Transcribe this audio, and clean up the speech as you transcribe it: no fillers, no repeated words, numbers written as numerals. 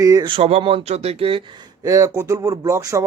সভামঞ্চ থেকে কোতুলপুর ব্লক সভা।